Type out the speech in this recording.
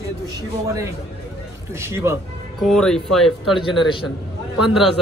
ये तोशिबा वाले, Toshiba Core i5 third generation 15,000।